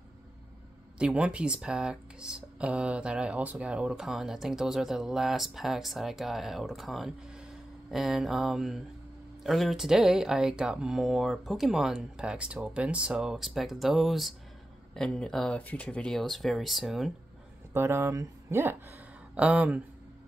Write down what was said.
The One Piece packs that I also got at Otakon. I think those are the last packs that I got at Otakon. And earlier today, I got more Pokemon packs to open, so expect those in future videos very soon. But yeah.